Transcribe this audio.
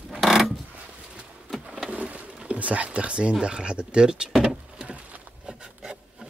مساحة تخزين داخل هذا الدرج.